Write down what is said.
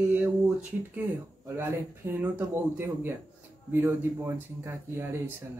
ये वो छीट के। और अरे फैनो तो बहुते हो गया विरोधी पवन सिंह का कि अरे साला।